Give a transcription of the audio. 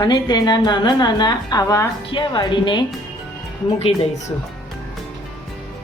અને તેના નાના નાના આવા ખિયા વાળીને મૂકી દઈશું.